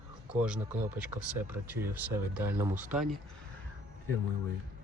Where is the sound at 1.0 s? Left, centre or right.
Centre.